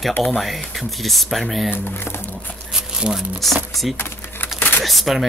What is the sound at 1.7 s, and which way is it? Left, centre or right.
Speech, left.